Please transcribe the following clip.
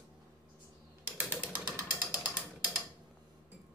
(no speech)